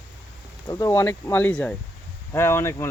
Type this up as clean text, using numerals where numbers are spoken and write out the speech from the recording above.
তাহলে তো অনেক মালই যায়। হ্যাঁ, অনেক মাল।